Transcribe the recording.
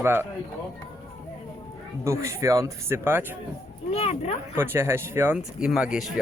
Duch świąt wsypać. Nie, bro. Pociechę świąt i magię świąt.